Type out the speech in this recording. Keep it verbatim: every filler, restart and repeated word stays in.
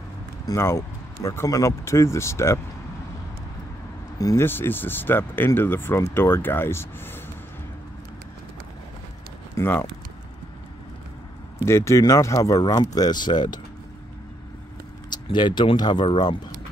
Now, we're coming up to the step. And this is the step into the front door, guys. Now, they do not have a ramp, they said. They don't have a ramp.